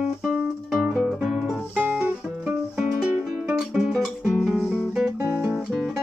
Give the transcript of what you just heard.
(no speech)